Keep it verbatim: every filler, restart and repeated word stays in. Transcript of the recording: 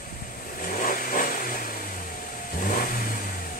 (no speech)